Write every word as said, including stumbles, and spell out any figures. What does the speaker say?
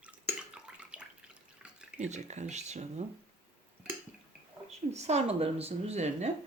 İyice karıştıralım. Şimdi sarmalarımızın üzerine